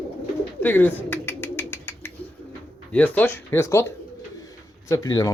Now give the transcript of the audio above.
Tygrys. Jest coś? Jest kot? Cepli ile mam?